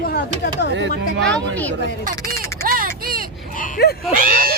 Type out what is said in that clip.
দুটা তো তোমার। Laki, laki.